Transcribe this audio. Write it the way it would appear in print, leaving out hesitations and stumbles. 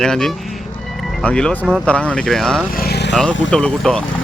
ஏங்க அவங்க இலவசமாக தான் தராங்கன்னு நினைக்கிறேன். அதனால கூட்டம் இவ்வளோ கூட்டம்.